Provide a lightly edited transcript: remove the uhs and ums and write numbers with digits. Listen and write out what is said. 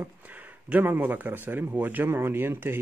جمع المذكر السالم هو جمع ينتهي.